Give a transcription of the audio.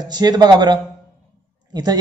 छेद बघा बरं, इथं.